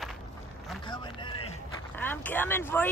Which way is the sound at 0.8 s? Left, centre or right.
Centre.